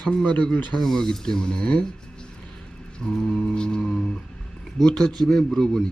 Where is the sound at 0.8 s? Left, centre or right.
Centre.